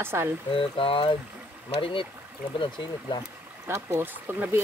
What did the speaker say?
Asal. Kag marinate nga bulad sa init lang. Tapos, pag